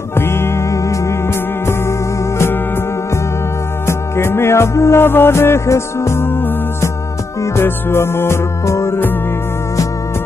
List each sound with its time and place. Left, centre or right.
0.1 s music: left
3.8 s music: left
5.0 s music: left
6.2 s music: left
7.6 s music: left
8.6 s music: left